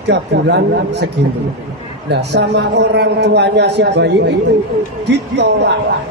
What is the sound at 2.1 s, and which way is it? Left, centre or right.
A man's voice, right.